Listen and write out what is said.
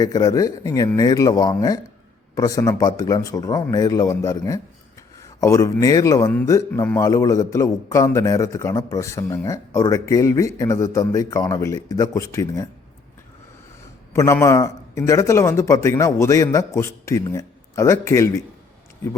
கேட்குறாரு, நீங்கள் நேரில் வாங்க, பிரசன்னம் பார்த்துக்கலான்னு சொல்கிறோம். நேரில் வந்தாருங்க. அவர் நேரில் வந்து நம்ம அலுவலகத்தில் உட்கார்ந்த நேரத்துக்கான பிரசன்னங்க. அவரோட கேள்வி, எனது தந்தை காணவில்லை, இதான் கொஸ்டினுங்க. இப்போ நம்ம இந்த இடத்துல வந்து பார்த்திங்கன்னா உதயந்தான் கொஸ்டினுங்க, அதான் கேள்வி. இப்போ.